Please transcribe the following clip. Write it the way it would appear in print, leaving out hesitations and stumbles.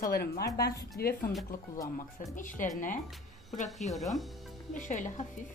Var. Ben sütlü ve fındıklı kullanmak istedim. İçlerine bırakıyorum ve şöyle hafif.